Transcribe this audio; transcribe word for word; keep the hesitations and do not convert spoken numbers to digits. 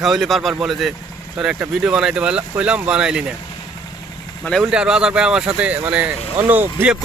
হইলে বারবার বলে যে তোর একটা ভিডিও বানাইতে পারলাম, কইলাম বানাইলি না, মানে উল্টে আরো আজার ভাই আমার সাথে মানে অন্য বিহেভ।